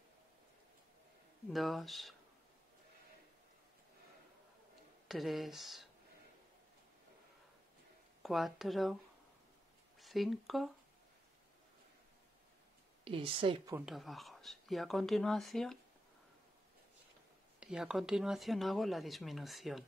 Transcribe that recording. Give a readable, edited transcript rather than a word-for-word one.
2, 3, 4, 5 y 6 puntos bajos. Y a continuación hago la disminución.